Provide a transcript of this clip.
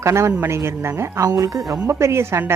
கணவன் மனைவி இருந்தாங்க. அவங்களுக்கு ரொம்ப பெரிய சண்டை.